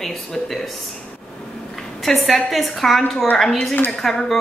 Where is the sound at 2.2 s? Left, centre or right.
Centre.